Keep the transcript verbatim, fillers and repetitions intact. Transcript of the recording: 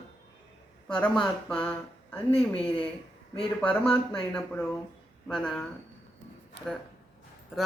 పరమాత్మ అన్నీ మీరే. మీరు పరమాత్మ అయినప్పుడు మన.